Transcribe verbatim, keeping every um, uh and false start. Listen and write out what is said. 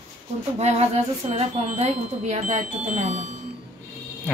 কিন্তু ভাই হাজার হাজার ছেলেরা ফোন দেয়, কিন্তু বিয়ার দায়িত্ব তো নেয় না।